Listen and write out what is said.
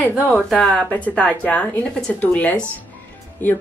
Εδώ τα πετσετάκια είναι πετσετούλες, οι